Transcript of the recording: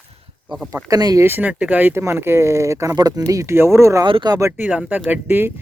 ఒక పక్కనే వేసినట్టుగా అయితే మనకి కనపడుతుంది. ఇటు ఎవరు రారు కాబట్టి ఇదంతా గడ్డి.